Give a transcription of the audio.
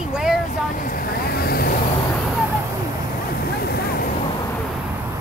He wears on his crown. He has great.